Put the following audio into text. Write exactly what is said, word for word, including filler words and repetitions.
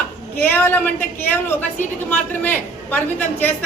కేవలం అంటే కేవలం ఒక సీటుకి మాత్రమే పరిమితం చేస్తారు.